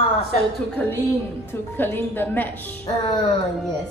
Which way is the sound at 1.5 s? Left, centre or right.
Centre.